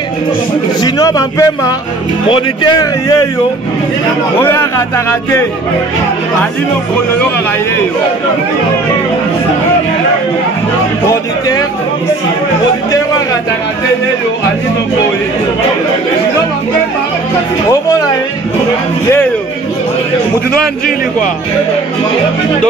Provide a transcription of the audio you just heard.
Junior Bampema, producteur yeyo, oyo arataka te, alino koyo oyokaka yeyo. Producteur oyo arataka te yeyo, alino koyo. Junior Bampema, omona ye yeyo, mutu no anjili kwa.